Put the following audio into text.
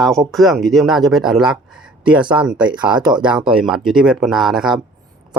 าวครบเครื่องอยู่ที่ทางด้านเจ้าเพชรอนุรักษ์เตี้ยสั้นเตะขาเจาะยางต่อยหมัดอยู่ที่เพชรพนานะครับ